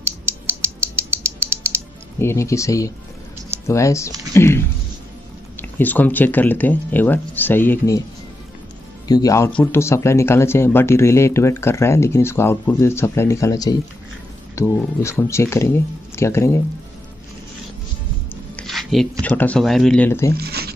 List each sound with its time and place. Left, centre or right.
0.2 s creak: centre
2.1 s speech: centre
9.0 s speech: centre
18.6 s a sound: centre
19.2 s speech: centre
20.3 s zipper: right